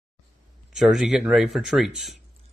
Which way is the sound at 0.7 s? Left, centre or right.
Centre.